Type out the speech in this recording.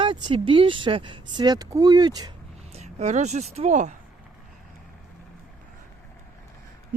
Канадці більше святкують Рождество.